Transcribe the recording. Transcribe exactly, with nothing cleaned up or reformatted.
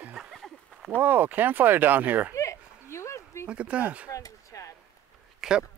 Whoa, campfire down here. You would be Look at that. Friends with Chad. Kept.